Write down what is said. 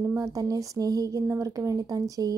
തന്നെ സ്നേഹിക്കുന്നവർക്ക് വേണ്ടി താൻ ചെയ്യും.